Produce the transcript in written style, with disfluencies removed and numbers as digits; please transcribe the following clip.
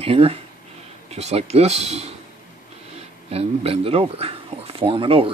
Here, just like this, and bend it over, or form it over.